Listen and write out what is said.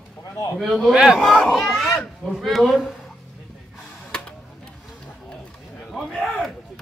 Kom igjen nå. Norsk rekord. Kom igjen!